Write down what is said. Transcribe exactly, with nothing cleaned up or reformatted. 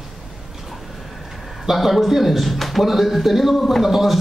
La, la cuestión es, bueno, de, teniendo en cuenta todas